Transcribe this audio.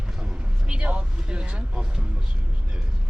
Tamam. Video. Alttan basıyoruz. Evet.